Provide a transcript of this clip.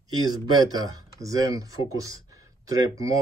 Is better than focus trap mode.